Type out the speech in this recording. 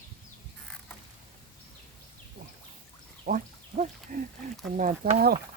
โอ๊ย โอ๊ย ขนาดเจ้า